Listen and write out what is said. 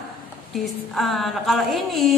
Kalau ini